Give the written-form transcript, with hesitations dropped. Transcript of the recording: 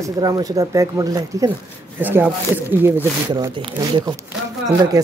दरामद शुदा pack model है, ठीक है ना। इसके आप ये विजिट भी करवाते हैं। अब देखो अंदर कैसे।